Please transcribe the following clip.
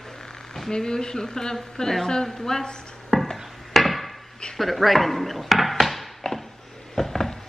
Maybe we shouldn't put it so west. Put it right in the middle.